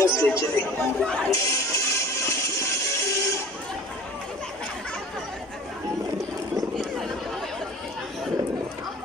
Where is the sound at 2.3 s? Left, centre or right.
Left.